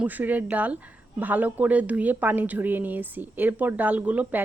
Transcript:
মুসুরের ডাল ভালো করে ধুয়ে পানি ঝরিয়ে নিয়েছি। এরপর ডালগুলো।